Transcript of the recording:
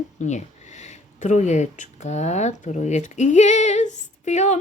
Nie. Trójeczka, trójeczka. Jest! Piątka.